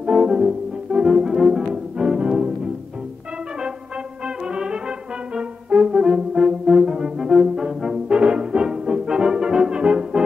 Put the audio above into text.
(no speech)